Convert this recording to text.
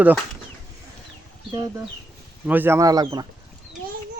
দাও। দাও দাও। হয়েছে, আমার আর লাগবো না।